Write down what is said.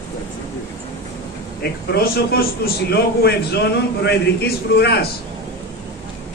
Εκπρόσωπος του Συλλόγου Ευζώνων Προεδρικής Φρουράς.